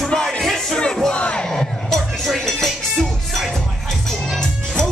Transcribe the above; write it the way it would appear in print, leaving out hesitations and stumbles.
To write a history report. Orchestrated fake suicides in my high school.